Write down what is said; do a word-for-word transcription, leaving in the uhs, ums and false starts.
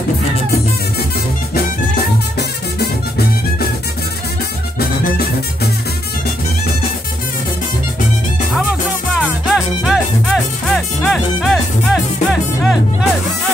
¡Vamos, compa! ¡Eh, eh, eh, eh, eh, eh, eh, eh, eh, eh!